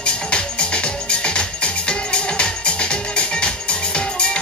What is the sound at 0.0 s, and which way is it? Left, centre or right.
Music, left.